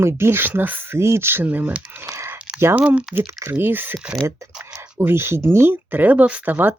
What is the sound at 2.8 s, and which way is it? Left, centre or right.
Speech, right.